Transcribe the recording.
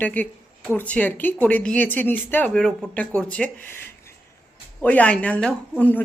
এটাকে করছে আর কি, করে দিয়েছে নিচটা, এবার ওপরটা করছে। ওই আইনালদাও অন্য।